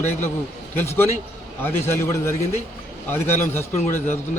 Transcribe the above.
రైతులకు తెలుసుకొని ఆదేశాలు ఇవ్వడం జరిగింది. అధికారులను సస్పెండ్ కూడా జరుగుతుంది.